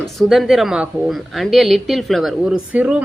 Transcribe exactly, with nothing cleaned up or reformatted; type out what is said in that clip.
சுதந்திரமாகவும், and a little flower, ஒரு சிறு.